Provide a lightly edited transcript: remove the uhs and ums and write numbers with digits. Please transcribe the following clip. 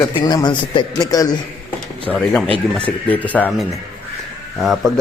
Dating naman sa technical, sorry lang, medyo masikip dito sa amin eh. Pag